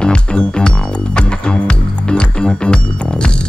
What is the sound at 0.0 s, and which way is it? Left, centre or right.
Music, left.